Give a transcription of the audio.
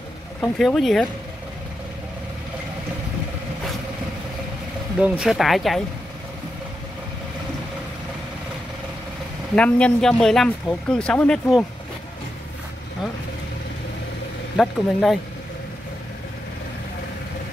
Không thiếu cái gì hết. Đường xe tải chạy. 5 nhân cho 15, thổ cư 60 m². Đó. Đất của mình đây.